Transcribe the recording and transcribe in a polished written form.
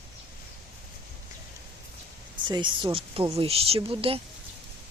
Цей сорт повище буде.